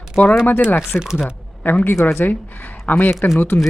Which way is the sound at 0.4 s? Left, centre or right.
Left.